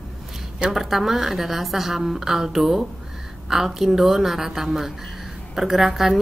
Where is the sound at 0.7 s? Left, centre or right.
Centre.